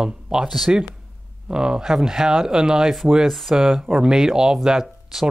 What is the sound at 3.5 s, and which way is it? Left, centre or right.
Speech, centre.